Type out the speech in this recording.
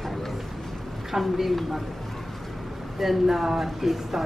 Kanrin Maru. Then he started.